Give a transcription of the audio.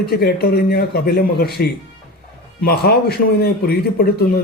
കേട്ടറിഞ്ഞ Kapila Maharshi മഹാവിഷ്ണുവിനെ പ്രീതിപ്പെടുത്തുന്നതിന്.